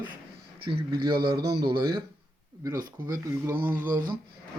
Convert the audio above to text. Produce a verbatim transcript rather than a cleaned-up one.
Çünkü bilyalardan dolayı biraz kuvvet uygulamamız lazım.